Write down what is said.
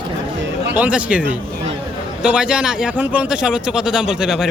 50 KG. তো ভাইজান, এখন পর্যন্ত সর্বোচ্চ কত দাম বলছে ব্যাপারী?